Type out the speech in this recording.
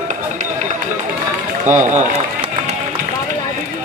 हाँ।